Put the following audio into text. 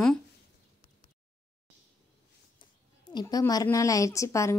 இப்போ மறுநாள் ஆயிடுச்சு பாருங்கள்.